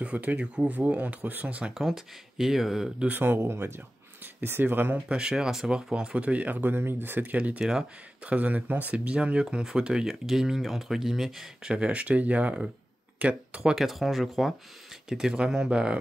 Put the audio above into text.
Ce fauteuil du coup vaut entre 150 et 200 euros on va dire. Et c'est vraiment pas cher, à savoir pour un fauteuil ergonomique de cette qualité-là. Très honnêtement, c'est bien mieux que mon fauteuil gaming entre guillemets que j'avais acheté il y a 3-4 ans je crois, qui était vraiment